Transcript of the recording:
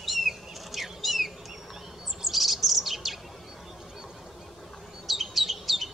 (no speech)